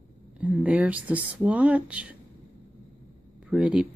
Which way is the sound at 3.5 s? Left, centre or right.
Centre.